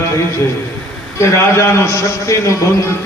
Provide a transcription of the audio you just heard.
થઈ છે કે રાજાનો શક્તિનો બંધ.